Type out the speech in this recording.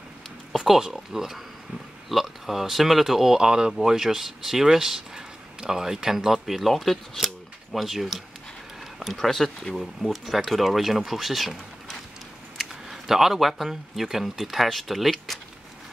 Of course, similar to all other Voyager series, it cannot be locked, so once you unpress it, it will move back to the original position. The other weapon, you can detach the leg.